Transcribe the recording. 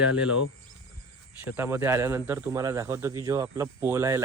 आलेलो शेतामध्ये आल्यानंतर तुम्हाला दाखवतो की जो आपला पोल आहे.